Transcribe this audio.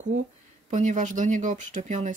Q, ponieważ do niego przyczepiony